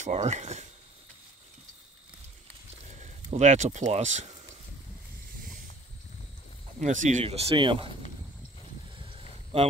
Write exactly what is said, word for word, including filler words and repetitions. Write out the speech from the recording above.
Far. So that's a plus. And it's easier to see them. Um,